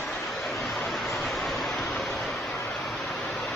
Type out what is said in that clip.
(no speech)